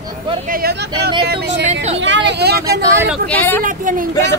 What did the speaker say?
Porque yo no creo que me llegue. Mira, ella que no hable porque así la tienen ya.